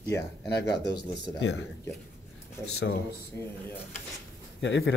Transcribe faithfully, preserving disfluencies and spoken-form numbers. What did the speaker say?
Yeah, and I've got those listed out Yeah. here. Yep. So- Yeah, because I was seeing, yeah. Yeah, if it.